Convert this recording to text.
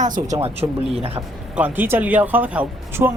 สู่จังหวัดชลบุรีนะครับ ก่อนที่จะเลี้ยวเข้าแถวช่วง